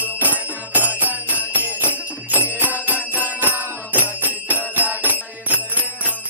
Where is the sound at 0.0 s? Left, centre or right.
Right.